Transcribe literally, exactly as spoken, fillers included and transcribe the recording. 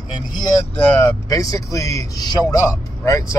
And he had uh, basically showed up, right? So.